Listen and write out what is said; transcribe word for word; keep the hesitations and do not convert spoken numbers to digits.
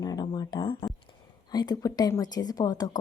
అనమాట. అయితే ఇప్పుడు టైం వచ్చేసి పోతొక.